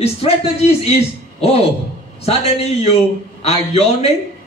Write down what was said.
His strategies is, oh, suddenly you are yawning.